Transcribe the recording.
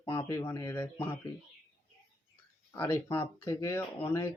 পাপই বানিয়ে দেয়, পাপই। আর এই পাপ থেকে অনেক।